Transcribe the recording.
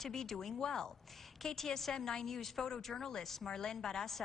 To be doing well. KTSM 9 News photojournalist Marlene Barraza